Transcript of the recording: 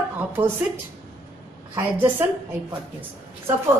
Opposite, adjacent, hypotenuse. Suppose.